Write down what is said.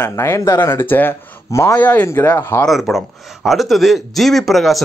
நயன்தாரா நடித்த மாயா என்கிற ஹாரர் படம். அடுத்தது ஜிவி பிரகாஷ்.